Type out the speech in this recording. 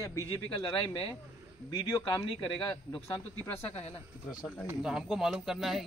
या बीजेपी का लड़ाई में बीडीओ काम नहीं करेगा, नुकसान तो तिपरासा का है ना। तिपरासा का ही। तो हमको मालूम करना है।